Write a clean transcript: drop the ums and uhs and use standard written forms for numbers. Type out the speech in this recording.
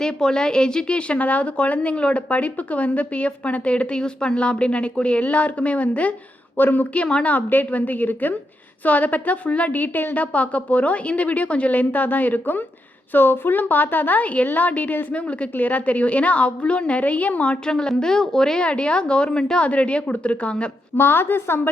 அதே போல் எஜுகேஷன், அதாவது குழந்தைங்களோட படிப்புக்கு வந்து பிஎஃப் பணத்தை எடுத்து யூஸ் பண்ணலாம் அப்படின்னு நினைக்கக்கூடிய எல்லாருக்குமே வந்து ஒரு முக்கியமான அப்டேட் வந்து இருக்குது. ஸோ அதை பற்றி தான் ஃபுல்லாக டீட்டெயில்டாக பார்க்க போகிறோம். இந்த வீடியோ கொஞ்சம் லென்த்தாக தான் இருக்கும். ஸோ ஃபுல்லும் பார்த்தா தான் எல்லா டீட்டெயில்ஸுமே உங்களுக்கு கிளியராக தெரியும். ஏன்னா அவ்வளோ நிறைய மாற்றங்கள் வந்து ஒரே அடியாக கவர்மெண்ட்டு அதிரடியாக கொடுத்துருக்காங்க. மாத சம்பள.